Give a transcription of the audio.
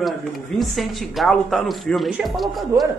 Meu amigo, Vincent Gallo tá no filme. A gente é pra locadora.